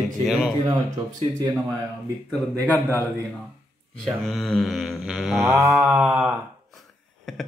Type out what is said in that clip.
තියෙනවා, චොප්සි තියෙනවා, බිත්තර දෙකක් දාලා තියෙනවා. ආ.